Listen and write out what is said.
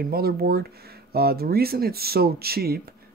Motherboard. The reason it's so cheap